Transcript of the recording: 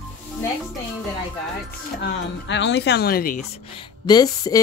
Next thing that I got, I only found one of these. This